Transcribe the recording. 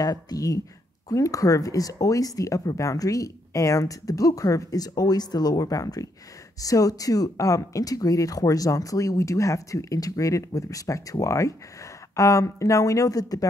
That the green curve is always the upper boundary and the blue curve is always the lower boundary. So to integrate it horizontally, we do have to integrate it with respect to y. Now we know that the